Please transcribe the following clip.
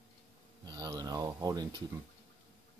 Ja, genau. Hau den Typen.